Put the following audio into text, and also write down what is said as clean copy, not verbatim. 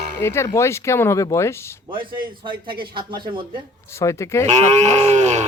এটার বয়স কেমন হবে? বয়স? বয়স এই 6 থেকে 7 মাসের মধ্যে। 6 থেকে 7 মাস।